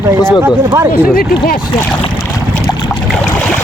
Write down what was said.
কচু কত? একটু।